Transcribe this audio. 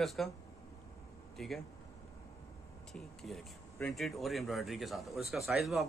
इसका, ठीक है, ठीक। ये देखिए प्रिंटेड और एम्ब्रॉयडरी के साथ। और इसका साइज मैं आपको।